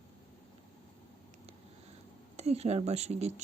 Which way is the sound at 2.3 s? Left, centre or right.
Right.